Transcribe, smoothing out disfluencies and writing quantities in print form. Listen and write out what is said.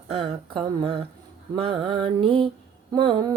આંખમાં માની.